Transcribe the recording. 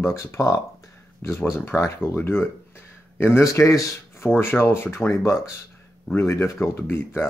bucks a pop. It just wasn't practical to do it. In this case, 4 shelves for 20 bucks. Really difficult to beat that.